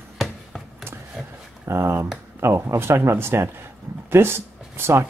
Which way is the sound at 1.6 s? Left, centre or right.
Right.